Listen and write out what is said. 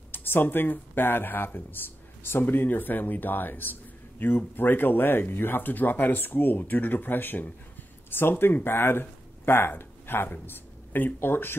Something bad happens. Somebody in your family dies. You break a leg. You have to drop out of school due to depression. Something bad, bad happens, and you aren't sure.